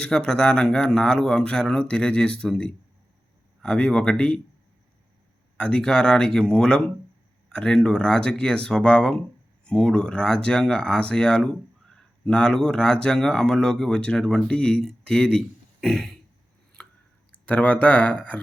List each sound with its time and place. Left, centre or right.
0.0 s speech: centre
5.5 s speech: centre
16.8 s chopping: centre
17.3 s speech: centre